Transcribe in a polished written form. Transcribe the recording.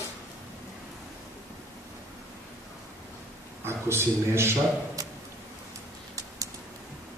Ako si Neša,